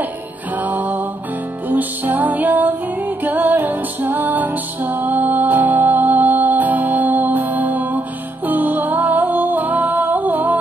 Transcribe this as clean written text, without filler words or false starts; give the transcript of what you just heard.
好，不想要一个人承受。